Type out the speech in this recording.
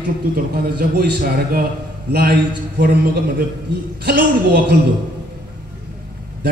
ꯇ꯭ꯔꯨꯞꯇꯨ ꯇꯧꯔꯀꯥꯟꯗ ꯖꯒꯣꯏ ꯁꯥꯔꯒ ꯂꯥꯏ ꯈꯣꯏꯔꯝꯃꯒ ꯃꯗꯨ ꯈꯜꯍꯧꯔꯤꯕ ꯋꯥꯈꯜꯗꯣ꯫